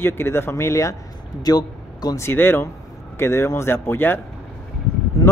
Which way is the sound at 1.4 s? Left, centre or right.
Left.